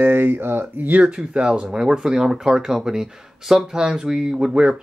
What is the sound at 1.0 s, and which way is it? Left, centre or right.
Speech, centre.